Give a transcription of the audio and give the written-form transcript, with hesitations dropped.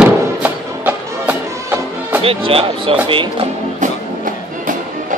Good job, Sophie.